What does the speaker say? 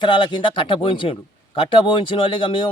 సంవత్సరాల కింద కట్టబోయించిండు. కట్టబోయించిన వాళ్ళు ఇక మేము.